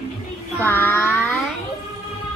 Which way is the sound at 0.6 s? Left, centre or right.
Centre.